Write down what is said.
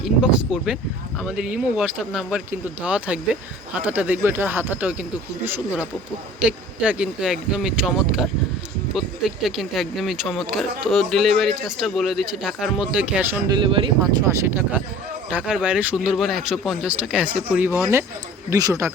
Inbox করবেন, আমাদের imo WhatsApp number কিন্তু দেওয়া থাকবে। হাতাটা দেখবো, এটার হাতাটাও কিন্তু খুবই সুন্দর আপু, প্রত্যেকটা কিন্তু একদমই চমৎকার, প্রত্যেকটা কিন্তু একদমই চমৎকার। তো ডেলিভারি চার্জটা বলে দিচ্ছি, ঢাকার মধ্যে cash on delivery মাত্র 80 টাকা, ঢাকার বাইরে সুন্দরবন 150 টাকা, এসে পরিবহনে 200 টাকা।